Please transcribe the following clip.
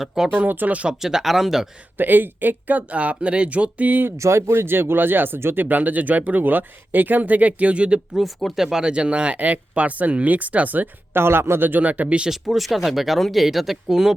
Cotton হচ্ছিল সবচেয়ে আরামদায়ক। তো এই আপনার এই জ্যোতি জয়পুরি যেগুলো যে আছে, জ্যোতি ব্র্যান্ডের যে জয়পুরিগুলো, এখান থেকে কেউ যদি প্রুফ করতে পারে যে না 1% মিক্সড আছে, তাহলে আপনাদের জন্য একটা বিশেষ পুরস্কার থাকবে। কারণ কি এটাতে কোনো